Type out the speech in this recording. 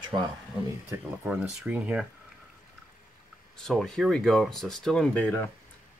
Trial. Let me take a look on the screen here. So here we go. So still in beta.